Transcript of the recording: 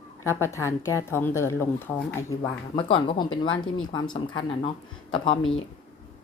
รับประทานแก้ท้องเดินลงท้องอหิวา เมื่อก่อนก็คงเป็นว่านที่มีความสำคัญนะเนาะแต่พอมี